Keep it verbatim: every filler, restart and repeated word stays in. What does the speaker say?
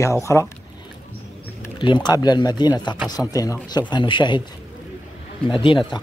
أخرى اللي مقابلة المدينة تاع قسنطينة، سوف نشاهد مدينة.